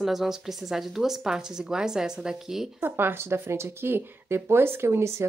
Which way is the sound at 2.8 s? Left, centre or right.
Right.